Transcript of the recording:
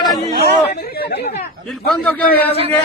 ಇಲ್ಲಿ ಬಂದು.